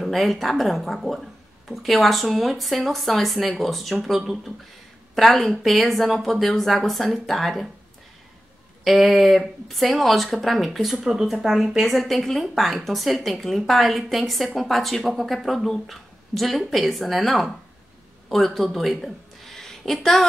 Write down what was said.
Né? Ele tá branco agora. Porque eu acho muito sem noção esse negócio de um produto pra limpeza não poder usar água sanitária. É sem lógica pra mim, porque se o produto é pra limpeza, ele tem que limpar. Então, se ele tem que limpar, ele tem que ser compatível a qualquer produto de limpeza, né não? Ou eu tô doida? Então,